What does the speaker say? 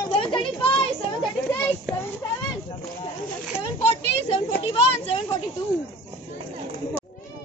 735, 736, 77, 740, 741, 742.